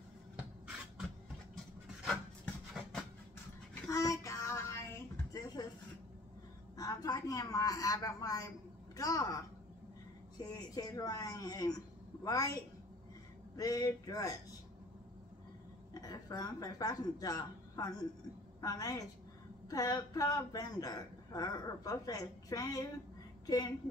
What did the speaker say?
Hi guys, this is I'm talking about my dog. She's wearing a white blue dress from a fashion job. Her name is Peppa Bender. Her birthday is 22.